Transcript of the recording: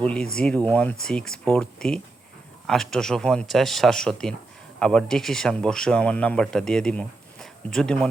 বলি, 01643850703। আবার ডিসক্রিপশান বক্সেও আমার নাম্বারটা দিয়ে দিব, যদি মনে।